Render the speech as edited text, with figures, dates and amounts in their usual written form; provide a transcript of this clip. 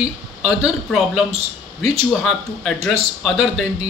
Other problems which you have to address other than the